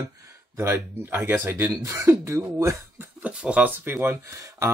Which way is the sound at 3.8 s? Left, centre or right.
Right.